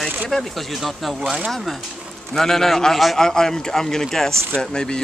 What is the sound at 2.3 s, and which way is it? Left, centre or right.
Speech, centre.